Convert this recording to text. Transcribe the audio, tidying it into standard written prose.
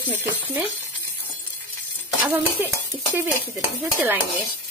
इसमें किशमिश। अब हम इसे इससे भी अच्छी तरीके से चलाएंगे।